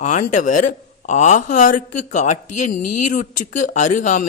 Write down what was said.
ஆண்டவர் ஆகாருக்கு காட்டிய நீரூற்றுக்கு அருகாமை.